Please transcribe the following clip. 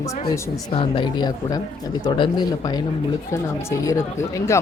Inspirations தான் அந்த idea கூட. அதை தொடர்ந்து இந்த பயணம் முழுக்க நாம் செய்யறதுக்கு. எங்கள்.